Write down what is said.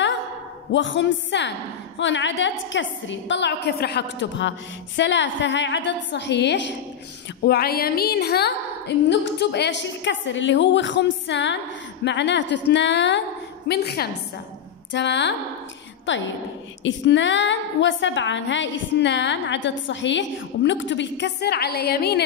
وخمسان، هون عدد كسري. طلعوا كيف رح أكتبها. 3 هاي عدد صحيح، وعلى يمينها بنكتب إيش الكسر اللي هو خمسان، معناته 2 من 5. تمام؟ طيب 2 و7، هاي 2 عدد صحيح وبنكتب الكسر على يمين.